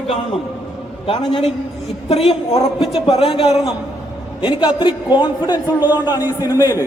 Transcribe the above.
കാണണം. കാരണം ഞാൻ ഇത്രയും ഉറപ്പിച്ച് പറയാൻ കാരണം എനിക്ക് അത്രയും കോൺഫിഡൻസ് ഉള്ളതുകൊണ്ടാണ് ഈ സിനിമയിൽ.